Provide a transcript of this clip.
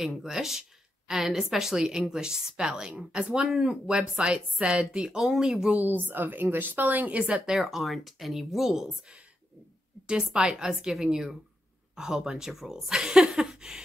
English, and especially English spelling. As one website said, the only rules of English spelling is that there aren't any rules, despite us giving you a whole bunch of rules.